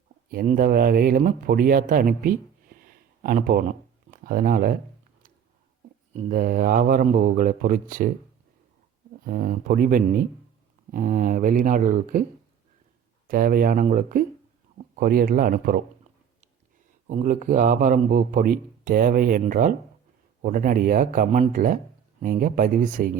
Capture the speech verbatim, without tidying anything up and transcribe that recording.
எந்த வகையிலுமே பொடியாக தான் அனுப்பி அனுப்பணும். அதனால் இந்த ஆவாரம்பூவுகளை பொறித்து பொடி பண்ணி வெளிநாடுகளுக்கு தேவையானவங்களுக்கு கொரியரில் அனுப்புகிறோம். உங்களுக்கு ஆவாரம்பூ பொடி தேவை என்றால் உடனடியாக கமெண்ட்டில் நீங்கள் பதிவு செய்யுங்க.